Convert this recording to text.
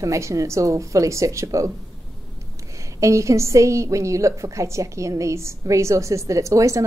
Information, and it's all fully searchable. And you can see when you look for kaitiaki in these resources that it's always done